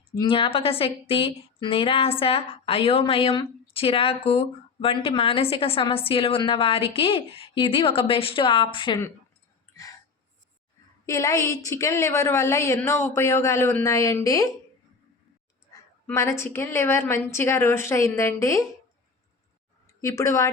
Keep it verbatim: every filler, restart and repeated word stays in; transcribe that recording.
జ్ఞాపక శక్తి, నిరాశ, అయోమయం, చిరాకు వంటి మానసిక సమస్యలు ఉన్న వారికి ఇది ఒక బెస్ట్ ఆప్షన్. ఇలా ఈ చికెన్ లివర్ వల్ల ఎన్నో ఉపయోగాలు ఉన్నాయండి. మన చికెన్ లివర్ మంచిగా రోస్ట్ అయిందండి. ఇప్పుడు వాటి.